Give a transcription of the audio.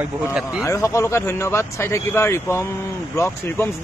বহুত হেপ্পী। আৰু সকলোকে ধন্যবাদ, চাই থাকিবা ৰিপম ব্লগছ, ৰিপম।